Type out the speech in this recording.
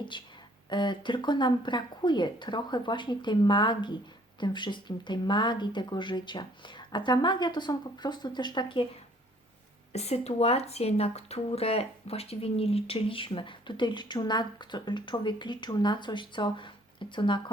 Tylko nam brakuje trochę właśnie tej magii w tym wszystkim, tej magii tego życia. A ta magia to są po prostu też takie sytuacje, na które właściwie nie liczyliśmy. Tutaj człowiek liczył na coś, co na